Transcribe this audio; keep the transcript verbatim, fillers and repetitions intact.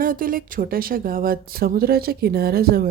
कोकणातील एक छोट्याशा गावात समुद्राच्या किनाऱ्याजवळ.